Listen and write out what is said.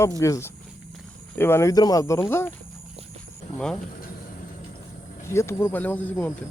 সব গেছে। এই পানির ভিতরে মাছ ধরন যায় মা, এত বড় পাইলে মাছ আছে কোনতে?